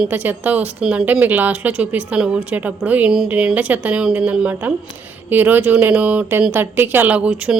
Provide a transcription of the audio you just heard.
ఎంత చెత్త వస్తుందంటే మీకు లాస్ట్లో చూపిస్తాను ఊడ్చేటప్పుడు. ఇంటి నిండా చెత్తనే ఉండిందనమాట. ఈరోజు నేను 10:30కి అలా కూర్చున్నాను.